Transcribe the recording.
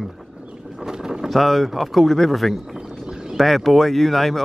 So I've called him everything. Bad boy, you name it,